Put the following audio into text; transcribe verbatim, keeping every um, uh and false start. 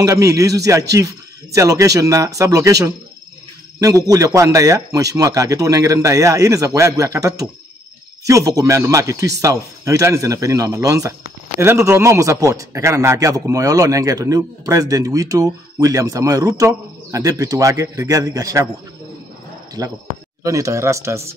Ngamili isu sia chief sia location na sub location. Ningukulia kwa ndaya mheshimiwa kake tunengere ndaya ini za kwa yaku ya katatu sio thukume andu ma Kitui South na itanize na Penina wa Malonza. Etha ndutono mu support ekana nake athukumo yolo nengetwe ni president witu William Samoei Ruto na deputy wake Rigathi Gachagua. Tilako. Tony Erastus.